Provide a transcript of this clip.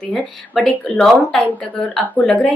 हैं, बट एक long time तक अगर आपको लग रहा है।